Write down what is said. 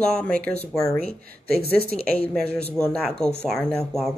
Lawmakers worry the existing aid measures will not go far enough while